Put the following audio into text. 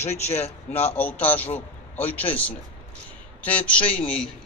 Życie na ołtarzu ojczyzny. Ty przyjmij.